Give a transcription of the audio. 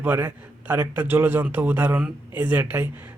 পারে, তার একটা জলযন্ত্র উদাহরণ এই যে এটাই।